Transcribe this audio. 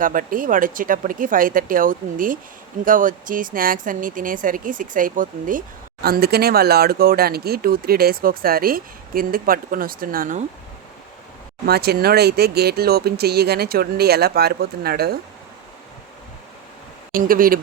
కాబట్టి వాడు వచ్చేటప్పటికి 5:30 అవుతుంది. ఇంకా వచ్చి స్నాక్స్ అన్నీ తినేసరికి 6 అయిపోతుంది. అందుకనే వాళ్ళు ఆడుకోవడానికి 2-3 డేస్కి ఒకసారి కిందకి పట్టుకొని వస్తున్నాను. మా చిన్నోడైతే గేట్లు ఓపెన్ చెయ్యగానే చూడండి ఎలా పారిపోతున్నాడు. ఇంక వీడి.